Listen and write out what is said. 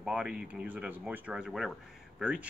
Body, you can use it as a moisturizer, whatever. Very